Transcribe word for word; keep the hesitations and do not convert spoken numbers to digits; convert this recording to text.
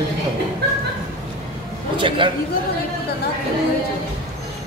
어쨌건. 이거는 예쁘다. 나도 이거 해줘.